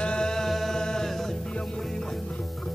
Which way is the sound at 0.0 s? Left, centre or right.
Left.